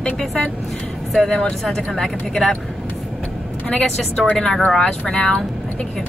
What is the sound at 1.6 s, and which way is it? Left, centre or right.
Speech, centre.